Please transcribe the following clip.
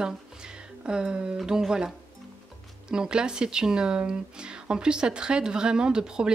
Donc voilà. Donc là c'est une... En plus ça traite vraiment de problématiques.